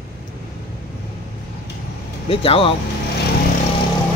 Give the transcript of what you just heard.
Biết chỗ không?